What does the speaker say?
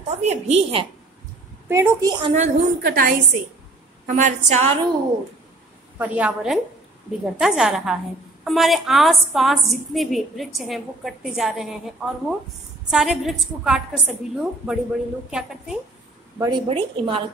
कर्तव्य भी है। पेड़ों की अंधाधुंध कटाई से हमारे चारों ओर पर्यावरण बिगड़ता जा रहा है। हमारे आस पास जितने भी वृक्ष हैं वो कटते जा रहे हैं और वो सारे वृक्ष को काट कर सभी लोग, बड़े बड़े लोग क्या करते हैं, बड़ी बड़ी इमारत।